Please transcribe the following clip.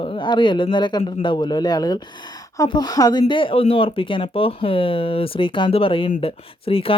അറിയാമല്ലോ, ഇന്നലെ കണ്ടിട്ടുണ്ടാവുമല്ലോ അല്ലേ ആളുകൾ. അപ്പോൾ അതിന്റെ ഒന്ന് ഓർപ്പിക്കാൻ. അപ്പോൾ ശ്രീകാന്ത് പറയുന്നുണ്ട്.